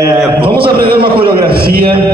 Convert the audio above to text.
Vamos aprender uma coreografia.